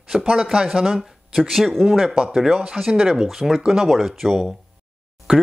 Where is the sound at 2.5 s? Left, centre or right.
Centre.